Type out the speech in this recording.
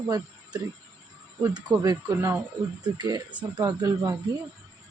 ಉದ್ಕೋಬೇಕು ನಾವು ಉದ್ದಕ್ಕೆ ಸ್ವಲ್ಪ ಅಗಲವಾಗಿ.